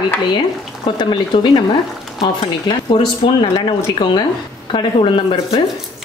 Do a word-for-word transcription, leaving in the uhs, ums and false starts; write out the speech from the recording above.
வீட்லேயே. கொத்தமல்லி தூவி நம்ம ஆஃப் பண்ணிக்கலாம். ஒரு ஸ்பூன் நல்லெண்ணெய் ஊற்றிக்கோங்க. கடுகு உளுந்தம்பருப்பு.